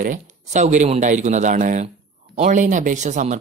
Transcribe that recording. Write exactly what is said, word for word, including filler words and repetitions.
വരെ സൗകര്യമുണ്ടായിരിക്കുന്നതാണ്. ഓൺലൈൻ അപേക്ഷ സമർപ്പ.